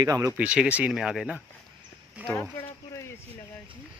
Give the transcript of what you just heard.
हम लोग पीछे के सीन में आ गए ना, तो बड़ा पूरा एसी लगा है।